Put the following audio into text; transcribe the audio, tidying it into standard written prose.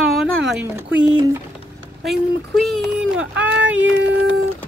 No, not Lightning McQueen. Lightning McQueen, where are you?